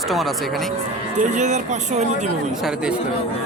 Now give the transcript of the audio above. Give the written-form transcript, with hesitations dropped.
Customer আছে এখানে। 23,500 হলে দিব ভাই। 23.5 করে।